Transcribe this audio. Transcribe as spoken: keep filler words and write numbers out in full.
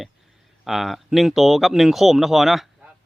อ่าหนึ่งโตกับหนึ่งโคมนะพอเนาะ